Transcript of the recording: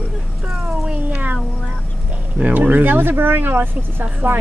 Burrowing owl out there. Yeah, where is he? That was a burrowing owl I think he saw flying.